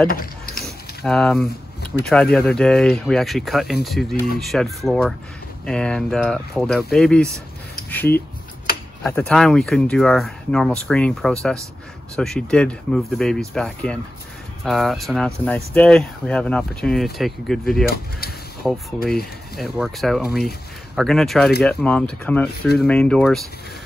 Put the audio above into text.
We tried the other day, we actually cut into the shed floor and pulled out babies. At the time, we couldn't do our normal screening process, so she did move the babies back in. So now it's a nice day. We have an opportunity to take a good video. Hopefully it works out, and we are gonna try to get mom to come out through the main doors.